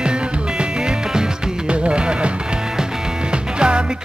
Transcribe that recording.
If I keep still. Drive me.